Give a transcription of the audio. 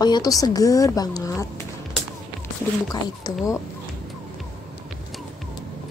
Pokoknya tuh seger banget di muka itu.